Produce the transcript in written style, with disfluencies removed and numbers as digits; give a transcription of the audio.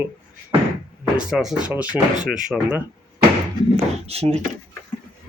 Rezistansın çalıştığını gösteriyor şu anda. Şimdi.